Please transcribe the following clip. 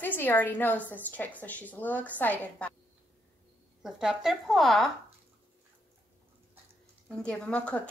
Fizzie already knows this trick, so she's a little excited about it. Lift up their paw and give them a cookie.